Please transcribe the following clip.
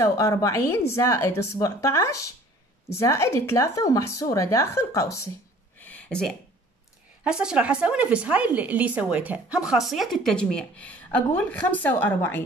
45 زائد 17 زائد 3 ومحصورة داخل قوسي. زين، هسه إيش راح أسوي؟ نفس هاي اللي سويتها، هم خاصية التجميع. أقول 45.